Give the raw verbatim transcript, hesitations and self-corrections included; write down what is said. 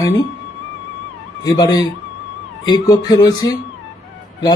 হয়নি। এবারে এই কক্ষে রয়েছে।